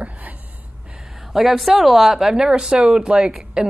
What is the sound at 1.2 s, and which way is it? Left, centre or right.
A woman's voice, centre.